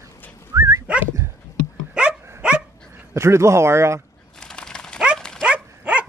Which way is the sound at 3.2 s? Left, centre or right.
Right.